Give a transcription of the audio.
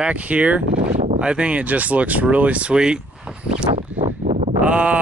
Back here, I think it just looks really sweet.